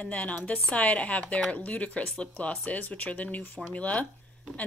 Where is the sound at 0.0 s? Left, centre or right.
Left.